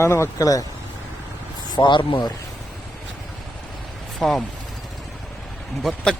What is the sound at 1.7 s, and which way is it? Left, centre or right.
Speech, left.